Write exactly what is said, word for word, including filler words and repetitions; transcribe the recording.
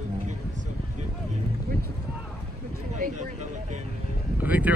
I think they're